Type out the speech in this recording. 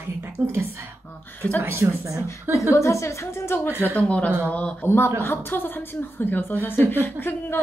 그게 딱 끊겼어요. 그게 좀 아쉬웠어요. 그건 사실 상징적으로 드렸던 거라서 엄마 아빠 합쳐서 30만 원이어서 사실 큰.